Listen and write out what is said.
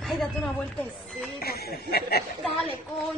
Ay, date una vueltecita. Dale, coño.